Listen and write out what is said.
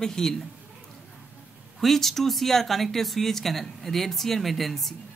Hill. Which two sea are connected Suez Canal? Red Sea and Mediterranean Sea.